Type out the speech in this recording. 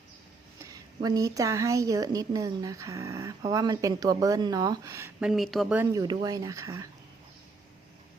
วันนี้จะให้เยอะนิดนึงนะคะ เพราะว่ามันเป็นตัวเบิ้ลเนาะ มันมีตัวเบิ้ลอยู่ด้วยนะคะ